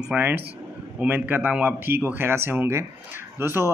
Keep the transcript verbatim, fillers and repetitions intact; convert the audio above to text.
Friends, उम्मीद करता हूँ आप ठीक और खैरियत से होंगे। दोस्तों।